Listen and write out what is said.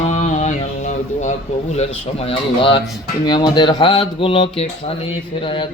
আল্লাহ, দোয়া কবুলের সময় আল্লাহ, তুমি আমাদের হাতগুলোকে খালি ফেরায়া।